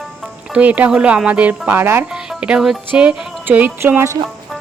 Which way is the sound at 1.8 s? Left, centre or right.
Right.